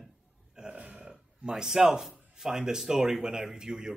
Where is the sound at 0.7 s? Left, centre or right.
Right.